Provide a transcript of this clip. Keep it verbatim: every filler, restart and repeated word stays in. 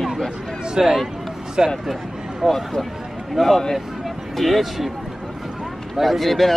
Sei, sette, otto, nove, dieci. Vai, tieni bene.